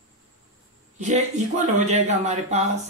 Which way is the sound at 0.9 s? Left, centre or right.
Right.